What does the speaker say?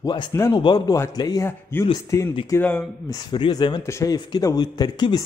واسنانه برضه هتلاقيها yellow stained كده مصفريه زي ما انت شايف كده، والتركيب.